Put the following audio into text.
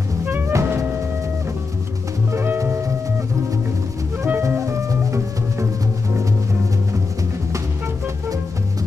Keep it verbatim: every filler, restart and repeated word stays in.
(no speech)